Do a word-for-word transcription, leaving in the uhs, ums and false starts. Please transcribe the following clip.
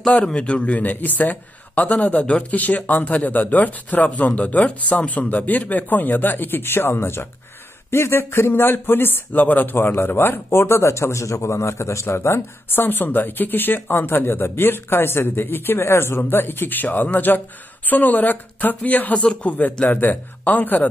Müdürlüğü'ne ise Adana'da dört kişi, Antalya'da dört, Trabzon'da dört, Samsun'da bir ve Konya'da iki kişi alınacak. Bir de kriminal polis laboratuvarları var. Orada da çalışacak olan arkadaşlardan Samsun'da iki kişi, Antalya'da bir, Kayseri'de iki ve Erzurum'da iki kişi alınacak. Son olarak takviye hazır kuvvetlerde Ankara'da